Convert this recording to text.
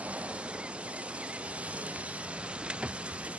(no speech)